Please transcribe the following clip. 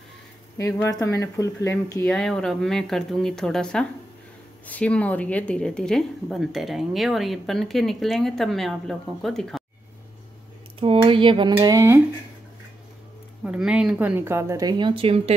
एक बार तो मैंने फुल फ्लेम किया है और अब मैं कर दूंगी थोड़ा सा सिम और ये धीरे धीरे बनते रहेंगे और ये बन के निकलेंगे तब मैं आप लोगों को दिखाऊँ। तो ये बन गए हैं और मैं इनको निकाल रही हूँ। चिमटे।